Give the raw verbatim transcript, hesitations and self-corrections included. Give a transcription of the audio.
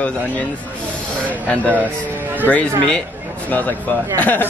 Those onions and the braised meat smells like pho. Yeah.